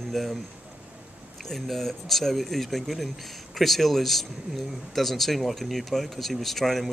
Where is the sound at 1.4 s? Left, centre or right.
Centre.